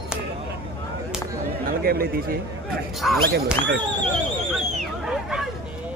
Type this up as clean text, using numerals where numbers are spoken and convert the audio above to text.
నల్ల కేబుల్ తీసి, నల్ల కేబుల్ వెనక.